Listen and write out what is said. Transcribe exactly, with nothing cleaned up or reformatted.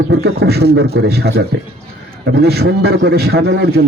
খুব সুন্দর করে সাজাতে এবং এই সুন্দর করে সাজানোর জন্য।